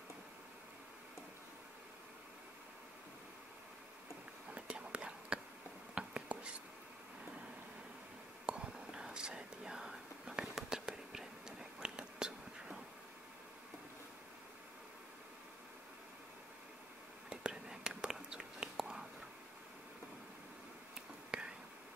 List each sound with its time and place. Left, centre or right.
4.5 s whispering: centre
8.5 s whispering: centre
17.3 s whispering: centre
21.3 s whispering: centre